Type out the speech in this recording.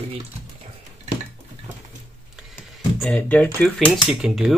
There are two things you can do.